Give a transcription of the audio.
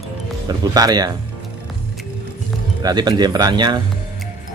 Berputar ya. Berarti penjemperannya.